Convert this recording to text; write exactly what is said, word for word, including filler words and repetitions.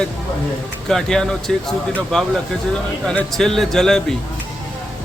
ગાંઠિયાનો છેક સુધીનો ભાવ લખે છે અને છેલ્લે જલેબી.